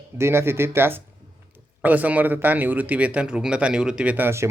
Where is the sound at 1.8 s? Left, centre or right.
Right.